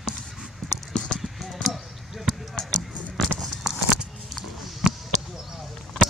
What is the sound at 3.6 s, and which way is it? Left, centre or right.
Clip-clop, centre.